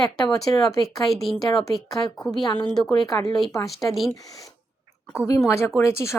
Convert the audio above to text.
একটা বছরের অপেক্ষায়, দিনটার অপেক্ষায় খুবই আনন্দ করে কাটলো এই 5টা দিন। খুবই মজা করেছি।